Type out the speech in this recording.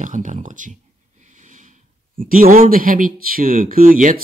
시작한다는 거지. The old habits, 그 옛.